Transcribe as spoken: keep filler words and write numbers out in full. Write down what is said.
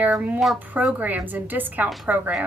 There are more programs and discount programs.